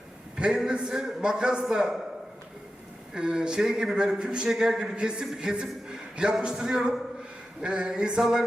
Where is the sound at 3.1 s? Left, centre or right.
Centre.